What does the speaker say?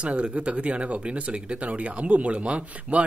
நகருக்கு தகுதியானவ அப்படின்னு சொல்லிக்கிட்டு தன்னுடைய அம்பு மூலமா வா.